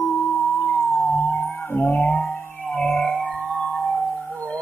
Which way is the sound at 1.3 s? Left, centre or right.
Left.